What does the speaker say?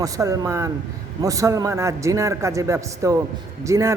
মুসলমান আজ জিনার কাজে ব্যস্ত, জিনার।